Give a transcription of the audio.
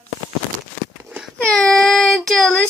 Çalış.